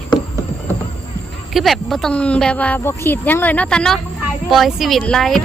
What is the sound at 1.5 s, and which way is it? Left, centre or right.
Speech, centre.